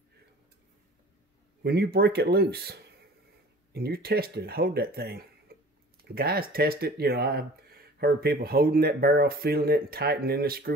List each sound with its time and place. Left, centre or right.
1.6 s speech: right